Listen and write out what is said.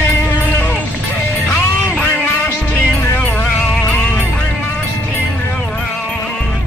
I'll bring my steam drill round. Bring my steam drill round.